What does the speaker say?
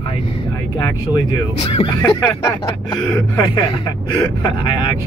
I actually do. I actually.